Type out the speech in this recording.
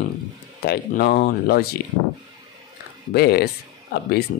Technology. Based a business.